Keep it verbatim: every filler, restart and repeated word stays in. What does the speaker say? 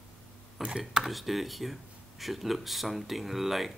Okay, just delete here. It should look something like.